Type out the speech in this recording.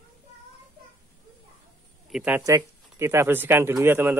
Kita cek, kita bersihkan dulu ya teman-teman.